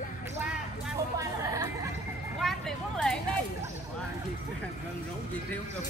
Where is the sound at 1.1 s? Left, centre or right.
Centre.